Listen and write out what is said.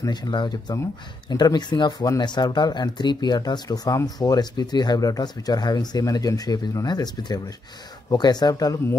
Definition లాగా చెప్తాము. Intermixing of one s orbital and three p orbitals to form four sp3 hybrid orbitals which are having same energy and shape is known as sp3 hybridization. ఒక yes orbital.